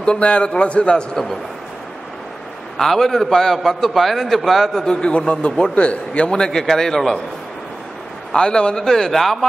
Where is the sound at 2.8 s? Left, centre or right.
Centre.